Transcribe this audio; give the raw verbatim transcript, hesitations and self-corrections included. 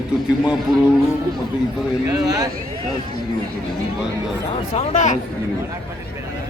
ಮತ್ತು ತಿಮ್ಮಾಪುರವರು ಮತ್ತು ಇತರ ಎಲ್ಲ ಶಾಸಕರುಗಳು, ಈ ಭಾಗದ ಶಾಸಕರುಗಳು.